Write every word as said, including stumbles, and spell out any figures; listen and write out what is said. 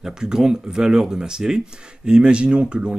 la plus grande valeur de ma série. Et imaginons que l'on